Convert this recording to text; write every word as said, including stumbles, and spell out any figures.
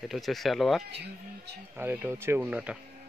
এটা হচ্ছে সালোয়ার আর এটা হচ্ছে ওড়নাটা।